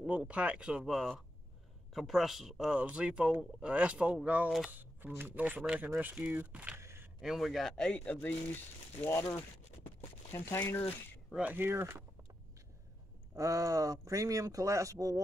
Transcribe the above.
Little packs of compressed Z-fold, S-fold gauze from North American Rescue. And we got 8 of these water containers right here. Premium collapsible.